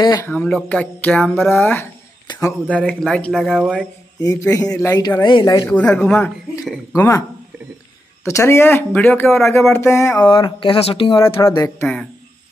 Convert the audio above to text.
हम लोग का कैमरा, तो उधर एक लाइट लगा हुआ है, यहीं पे लाइट आ रहा है, लाइट को उधर घुमा घुमा। तो चलिए वीडियो के और आगे बढ़ते हैं और कैसा शूटिंग हो रहा है थोड़ा देखते हैं।